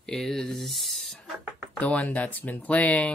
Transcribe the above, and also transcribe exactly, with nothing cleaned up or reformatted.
is the one that's been playing.